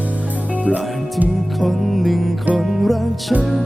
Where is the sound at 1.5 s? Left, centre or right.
Centre.